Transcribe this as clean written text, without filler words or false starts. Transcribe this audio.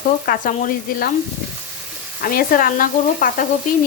কাঁচামরিচ দিলাম। আমি এসে রান্না করব পাতাকপি।